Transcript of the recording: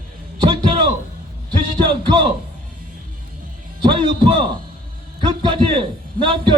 절대로 뒤지지 않고 자유우파 끝까지 남겨.